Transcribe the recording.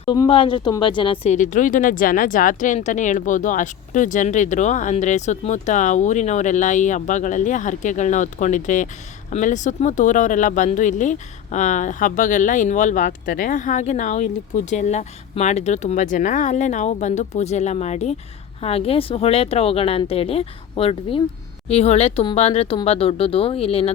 ತುಂಬ ಅಂದರೆ ತುಂಬ ಜನ ಸೇರಿದ್ರು. ಇದನ್ನು ಜನ ಜಾತ್ರೆ ಅಂತಲೇ ಹೇಳ್ಬೋದು, ಅಷ್ಟು ಜನರಿದ್ರು. ಅಂದರೆ ಸುತ್ತಮುತ್ತ ಊರಿನವರೆಲ್ಲ ಈ ಹಬ್ಬಗಳಲ್ಲಿ ಹರಕೆಗಳನ್ನ ಹೊತ್ಕೊಂಡಿದ್ರೆ, ಆಮೇಲೆ ಸುತ್ತಮುತ್ತ ಊರವರೆಲ್ಲ ಬಂದು ಇಲ್ಲಿ ಹಬ್ಬಗೆಲ್ಲ ಇನ್ವಾಲ್ವ್ ಆಗ್ತಾರೆ. ಹಾಗೆ ನಾವು ಇಲ್ಲಿ ಪೂಜೆ ಎಲ್ಲ ಮಾಡಿದ್ರು ತುಂಬ ಜನ. ಅಲ್ಲೇ ನಾವು ಬಂದು ಪೂಜೆ ಎಲ್ಲ ಮಾಡಿ ಹಾಗೆ ಹೊಳೆ ಹತ್ರ ಹೋಗೋಣ ಅಂತೇಳಿ ಹೊರಟ್ವಿ. ಈ ಹೊಳೆ ತುಂಬ ಅಂದರೆ ತುಂಬ ದೊಡ್ಡದು. ಇಲ್ಲಿ.